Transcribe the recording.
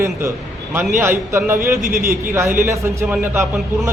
माननीय आयुक्तांना वेळ दिलेली आहे की राहिलेल्या संच मान्यता आपण पूर्ण.